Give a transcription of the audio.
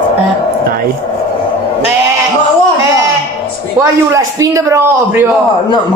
Dai. Ma guarda! Guagliù, la spinta proprio. No, no, ma.